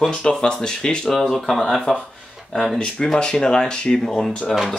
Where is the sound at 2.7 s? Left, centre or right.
Left.